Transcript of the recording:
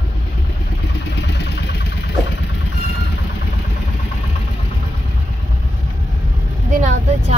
ഇതിനകത്ത്.